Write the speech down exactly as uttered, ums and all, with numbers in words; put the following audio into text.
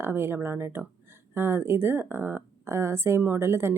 Available ആണ് കേട്ടോ. ഇത് സെയിം മോഡൽ തന്നെ.